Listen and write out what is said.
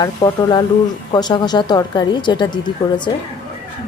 আর পটল আলুর কষা কষা তরকারি, যেটা দিদি করেছে।